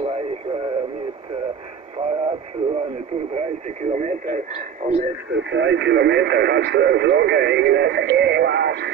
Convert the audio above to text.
War ich mit Fahrrad so eine Tour 30 Kilometer und letzte 2 Kilometer hat es so geregnet. Ich war.